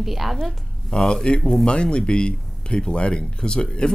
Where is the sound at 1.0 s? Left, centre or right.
Centre.